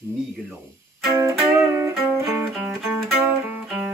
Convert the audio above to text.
Nie gelungen.